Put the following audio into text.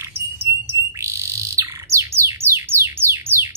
(no speech)